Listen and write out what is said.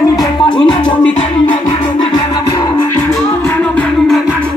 Me pepper in a tummy.